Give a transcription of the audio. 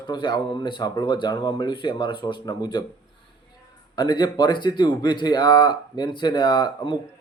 છે, આવું અમને સાંભળવા જાણવા મળ્યું છે અમારા સોર્સના મુજબ. અને જે પરિસ્થિતિ ઊભી થઈ આ મેન છે ને આ અમુક.